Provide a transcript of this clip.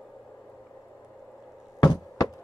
(no speech)